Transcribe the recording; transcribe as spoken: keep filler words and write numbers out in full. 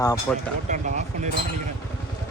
ஆ, போட்டான். போட்டான்டா, ஆஃப் பண்ணிடுவான்னு நினைக்கிறேன்.